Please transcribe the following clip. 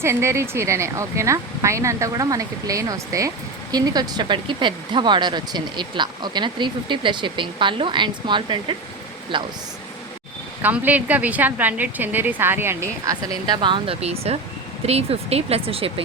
చందేరి చీరనే, ఓకేనా? పైన అంతా కూడా మనకి ప్లెయిన్ వస్తే కిందికి వచ్చేటప్పటికి పెద్ద బార్డర్ వచ్చింది ఇట్లా, ఓకేనా? 350 plus shipping. పళ్ళు and small printed blouse. కంప్లీట్గా విశాల్ బ్రాండెడ్ చందేరి శారీ అండి. అసలు ఎంత బాగుందో piece. 350 plus shipping.